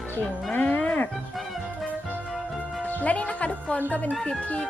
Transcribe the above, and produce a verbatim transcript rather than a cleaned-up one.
เก่งมาก และนี่นะคะทุกคนก็เป็นคลิปที่